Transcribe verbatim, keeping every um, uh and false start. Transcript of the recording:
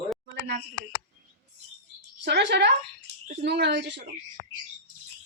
বলে নাচ। সরো সরো, একটু নোংরা হয়েছে, সরো।